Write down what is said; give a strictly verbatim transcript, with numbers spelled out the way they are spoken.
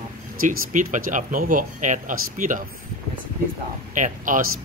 Chữ speed và chữ of nối vô, at a speed of. At speed of. At a.